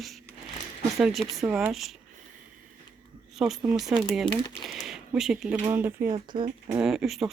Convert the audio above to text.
Mısır cipsi var. Soslu mısır diyelim. Bu şekilde bunun da fiyatı 3.90.